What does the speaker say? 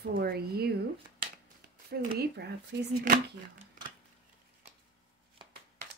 For you, for Libra, please and thank you.